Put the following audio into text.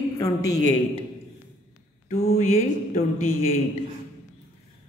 28, 2 8 28.